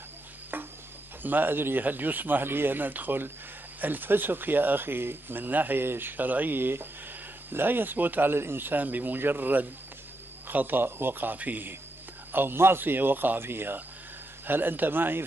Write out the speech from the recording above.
ما أدري هل يسمح لي أن أدخل. الفسق يا أخي من ناحية الشرعية لا يثبت على الإنسان بمجرد خطأ وقع فيه أو معصية وقع فيها. هل أنت معي؟